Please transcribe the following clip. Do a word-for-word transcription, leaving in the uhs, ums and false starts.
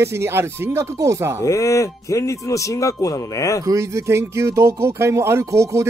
市にある進学校さ。ええー、県立の進学校なのね。クイズ研究同好会もある高校。